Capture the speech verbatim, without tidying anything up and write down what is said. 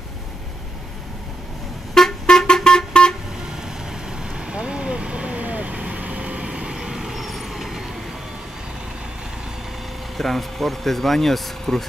Saludos, colegas. Transportes Baños Cruz.